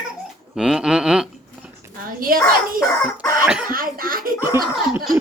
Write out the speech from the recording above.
เฮียก็นี่อยู่ ตาย ตาย ตาย.